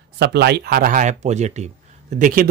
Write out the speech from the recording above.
Supply आ रहा है positive. तो देखिए।